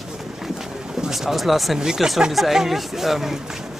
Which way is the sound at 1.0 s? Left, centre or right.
Centre.